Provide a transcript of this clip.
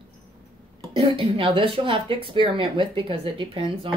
Now this you'll have to experiment with because it depends on